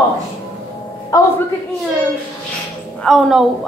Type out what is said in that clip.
Oh, look at him. I don't know.